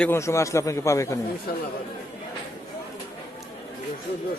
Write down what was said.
যে কোনো সময় আসলে আপনাকে পাবে এখানে। ইনশাল্লাহ পাবে।